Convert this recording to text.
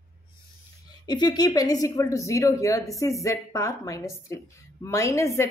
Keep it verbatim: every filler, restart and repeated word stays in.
If you keep n is equal to zero here, this is z power minus three. Minus z.